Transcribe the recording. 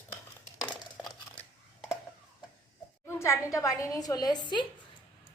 এখন চাটনিটা বানিয়ে নিয়ে চলে এসেছি।